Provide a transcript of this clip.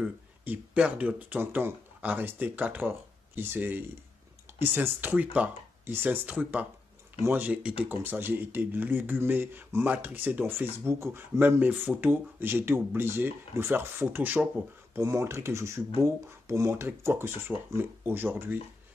Il perd son temps à rester 4 heures. Il s'instruit pas. Il s'instruit pas. Moi, j'ai été comme ça. J'ai été légumé, matrixé dans Facebook. Même mes photos, j'étais obligé de faire Photoshop pour montrer que je suis beau, pour montrer quoi que ce soit. Mais aujourd'hui,